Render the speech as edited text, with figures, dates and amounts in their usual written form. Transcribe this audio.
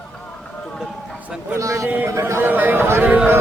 संकट.